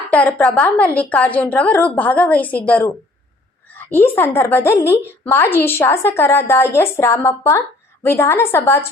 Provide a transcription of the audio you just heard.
Doctor Prabha Mallikarjun ರವರು ಭಾಗವಹಿಸಿದ್ದರು. ಈ ಸಂದರ್ಭದಲ್ಲಿ ಮಾಜಿ ಶಾಸಕರಾದ ಎಸ್ ರಾಮಪ್ಪ, ವಿಧಾನಸಭಾ.